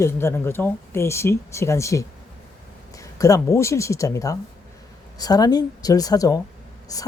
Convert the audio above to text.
준다는 거죠. 때시, 시간시. 그 다음 모실 시자입니다. 사람인 절사죠.